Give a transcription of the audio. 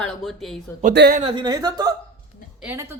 વાળો ગોતી આવીશો. પોતે એનાથી નહીં થતો. એને તો.